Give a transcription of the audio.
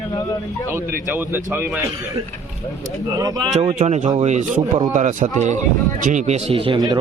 14 14 ને 26 માં એમ છે. 1426 સુપર ઉતારા સાથે ઝીણી પેશી છે મિત્રો.